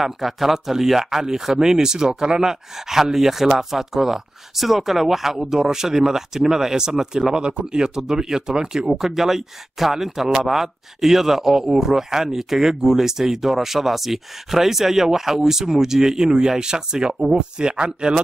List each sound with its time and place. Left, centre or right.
0.0 s speech: centre; by 18.2 s right